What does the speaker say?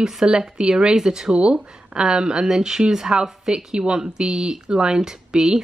You select the eraser tool and then choose how thick you want the line to be.